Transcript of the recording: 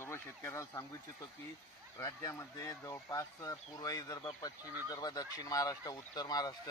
सर्व शेतकऱ्याला सांगू इच्छितो की राज्यामध्ये जवळपास पूर्व विदर्भ, पश्चिम विदर्भ, दक्षिण महाराष्ट्र, उत्तर महाराष्ट्र.